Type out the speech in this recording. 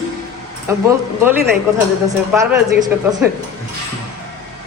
বলি নাই কোথায় যেতেছে, বারবার জিজ্ঞেস করতেছে।